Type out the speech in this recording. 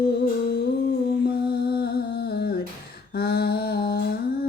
তোমার।